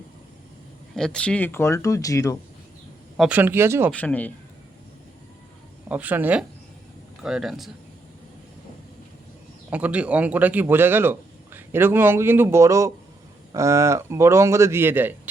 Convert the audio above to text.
A three equal to 0। Option কী আছে? Option A, option A correct answer. অঙ্কটা কি বোঝা গেল? এরকম অঙ্ক কিন্তু বড় বড় অঙ্কতে দিয়ে দেয়।